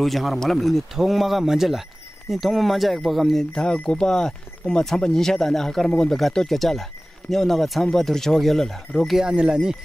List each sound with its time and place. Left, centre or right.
0.0 s speech: centre
3.5 s speech: left; by 9.1 s centre
9.2 s speech: right